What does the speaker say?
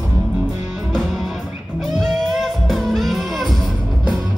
Please, please.